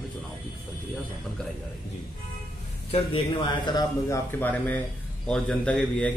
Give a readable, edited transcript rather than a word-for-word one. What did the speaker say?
चुनाव की प्रक्रिया संपन्न कराई जा रही है। जी सर, देखने में आया सर आप आपके बारे में और जनता के भी है।